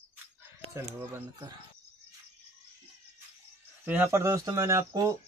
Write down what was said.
चलो बंद कर। तो यहाँ पर दोस्तों मैंने आपको